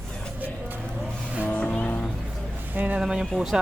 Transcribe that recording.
Ah. Ayun na naman yung pusa.